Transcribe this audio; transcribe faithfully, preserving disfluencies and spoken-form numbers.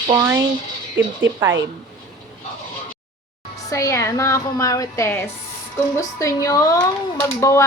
Point fifty-five. So, yan, mga kumarites. Kung gusto nyong magbawa